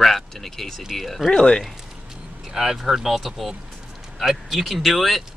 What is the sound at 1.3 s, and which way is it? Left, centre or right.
Speech, centre.